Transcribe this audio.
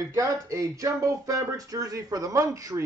We've got a Jumbo Fabrics jersey for the Montreal.